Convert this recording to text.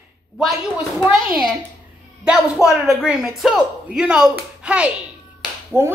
While you was praying, that was part of the agreement too. You know, hey, when